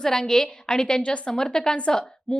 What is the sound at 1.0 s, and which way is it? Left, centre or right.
Speech, left.